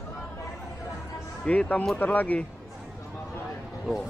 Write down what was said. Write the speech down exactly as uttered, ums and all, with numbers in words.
Kita muter lagi. Tuh.